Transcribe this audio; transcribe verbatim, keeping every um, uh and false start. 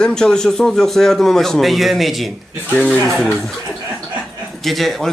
Mi çalışıyorsunuz yoksa yardım amaçlı mı Yok, ben burada? yövmeyeceğim. Gelmeyebilirsiniz. Gece on.